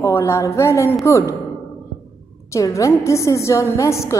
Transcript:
All are well and good. Children, this is your maths class.